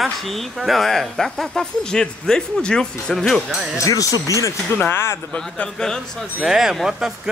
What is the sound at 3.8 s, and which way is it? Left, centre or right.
Speech, left.